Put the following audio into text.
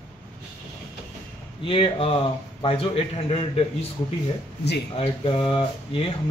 ये बाइजो 800 ई स्कूटी है। जी। एंड ये हम।